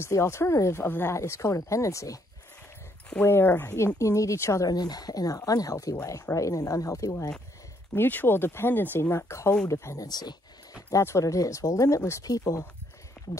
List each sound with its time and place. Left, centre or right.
0.0 s speech: left
0.8 s speech: left
1.1 s speech: left
3.3 s speech: left
3.7 s speech: left
7.9 s speech: left
9.1 s speech: left
9.7 s speech: left
12.3 s speech: left